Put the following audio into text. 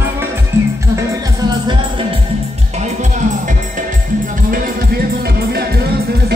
La familia Salazar, ahí para la familia también, para la familia Cruz.